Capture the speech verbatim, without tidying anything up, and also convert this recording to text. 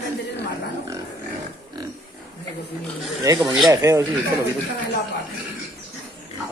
Eh, como mira de feo, sí, este lo.